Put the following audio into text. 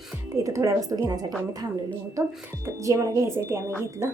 तर इथं थोड्या वस्तू घेण्यासाठी आम्ही थांबलेलो होतो. तर जे मला घ्यायचं आहे ते आम्ही घेतलं.